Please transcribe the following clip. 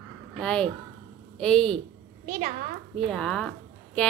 Đây. Y. Bí đỏ. Bí đỏ. K.